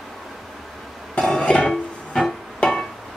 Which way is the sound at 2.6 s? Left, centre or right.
Centre.